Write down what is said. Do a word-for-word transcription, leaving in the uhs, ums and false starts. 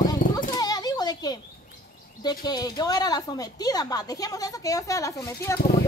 Incluso ella dijo de que, de que yo era la sometida, va. Dejemos eso que yo sea la sometida como yo.